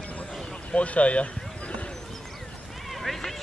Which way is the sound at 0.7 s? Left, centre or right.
Left.